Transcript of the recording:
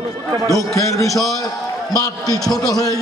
দুঃখের বিষয়, মাঠটি ছোট হয়ে।